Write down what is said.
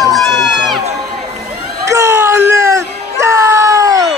Go on, Liv! Go!